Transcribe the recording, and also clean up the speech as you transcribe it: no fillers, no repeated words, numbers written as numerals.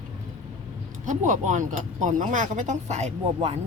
ถ้าบวบอ่อนก็อ่อนมากๆก็ไม่ต้องใส่บวบหวาน